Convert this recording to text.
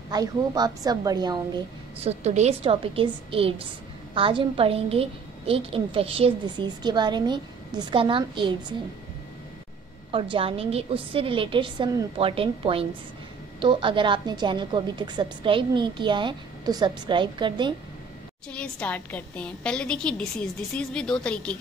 I hope आप सब बढ़िया होंगे। So today's topic is AIDS. आज हम पढ़ेंगे एक इन्फेक्शियस डिसीज़ के बारे में जिसका नाम एड्स है और जानेंगे उससे related some important points. तो अगर आपने चैनल को अभी तक सब्सक्राइब नहीं किया है तो सब्सक्राइब कर दें। चलिए स्टार्ट करते हैं। पहले देखिए डिसीज़ भी दो तरीके।